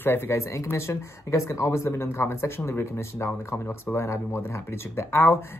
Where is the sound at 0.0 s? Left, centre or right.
Left.